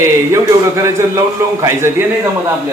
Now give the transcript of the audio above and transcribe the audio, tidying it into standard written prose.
एवढं एवढं करायचं, लावून लावून खायचं, ते नाही जमत आपल्याला.